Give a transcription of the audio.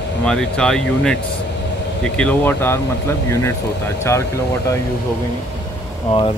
हमारी 4 यूनिट्स, ये kilowatt hour मतलब यूनिट्स होता है, 4 kilowatt hour use हो गई। और।